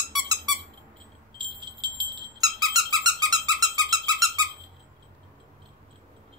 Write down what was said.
(no speech)